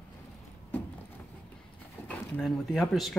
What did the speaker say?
And then with the upper